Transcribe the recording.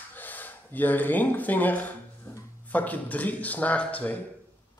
Je ringvinger vakje 3, snaar 2.